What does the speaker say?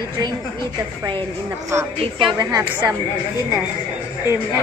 Drink with a friend in the pub before we have some dinner. ดื่มกัน.